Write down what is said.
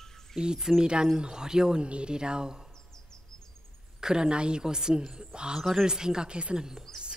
잊음이란 어려운 일이라오. 그러나 이곳은 과거를 생각해서는 못.